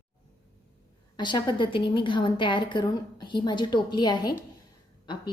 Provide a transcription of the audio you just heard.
अशा पद्धतीने मी घावन तयार करून ही माझी टोपली आहे. आपली.